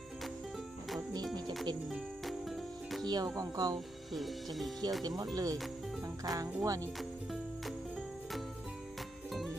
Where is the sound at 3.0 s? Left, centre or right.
Right.